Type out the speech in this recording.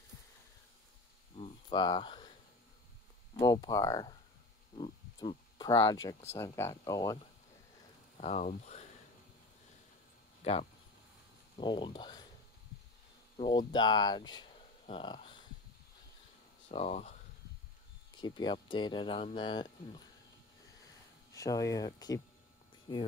Mopar, some projects I've got going. Got old Dodge, so keep you updated on that and show you, keep you.